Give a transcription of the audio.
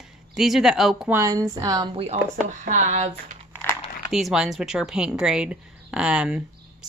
These are the oak ones. We also have these ones, which are paint grade.